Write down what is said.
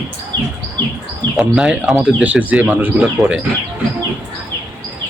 অন্যায় আমাদের দেশে যে মানুষগুলো করে।